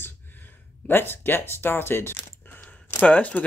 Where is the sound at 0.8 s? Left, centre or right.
Left.